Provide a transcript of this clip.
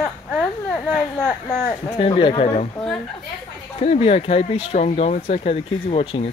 It's going to be okay, Dom. It's going to be okay. Be strong, Dom. It's okay. The kids are watching.